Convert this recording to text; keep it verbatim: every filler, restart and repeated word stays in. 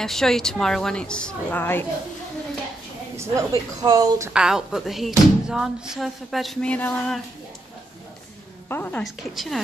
I'll show you tomorrow when it's light. It's a little bit cold out, but the heating's on. Sofa bed for me and Eleanor. Oh, nice kitchen.